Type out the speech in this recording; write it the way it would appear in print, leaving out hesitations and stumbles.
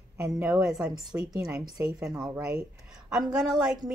And know as I'm sleeping, I'm safe and all right. I'm gonna like me.